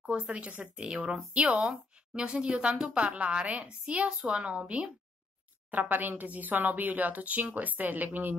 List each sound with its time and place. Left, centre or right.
0.1 s speech: right
5.7 s speech: right